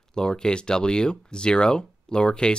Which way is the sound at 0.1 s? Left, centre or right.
Centre.